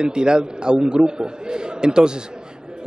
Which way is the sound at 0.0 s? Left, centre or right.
Right.